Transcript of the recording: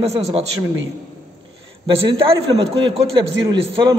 مثلا 17 من 100. بس انت عارف لما تكون الكتلة ب zero الاستطاله.